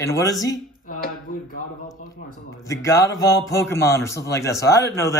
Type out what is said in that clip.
And what is he? I believe God of all Pokemon or something like that. The God of all Pokemon or something like that. So I didn't know that.